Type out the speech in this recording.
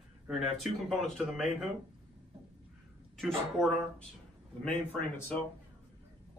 You're going to have two components to the main hoop, two support arms, the main frame itself.